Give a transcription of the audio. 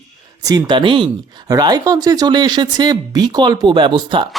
চিন্তা নেই, রায়গঞ্জে চলে এসেছে বিকল্প ব্যবস্থা।